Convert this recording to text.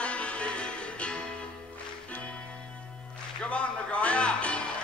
Come on, Nagoya.